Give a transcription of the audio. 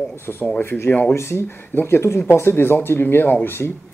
Se sont réfugiés en Russie. Et donc il y a toute une pensée des anti-lumières en Russie.